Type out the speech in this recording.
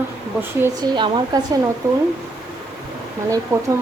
বসিয়েছি, আমার কাছে নতুন, মানে প্রথম।